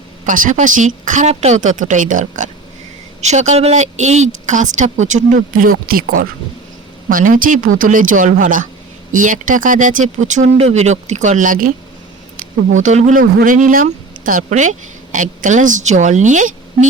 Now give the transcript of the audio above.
পাশাপাশি খারাপটাও ততটাই দরকার। সকালবেলা এই কাজটা প্রচণ্ড বিরক্তিকর, মানে হচ্ছে এই বোতলে জল ভরা, এই একটা কাজ আছে প্রচণ্ড বিরক্তিকর লাগে। তো বোতলগুলো ভরে নিলাম, তারপরে এক গ্লাস জল নিয়ে।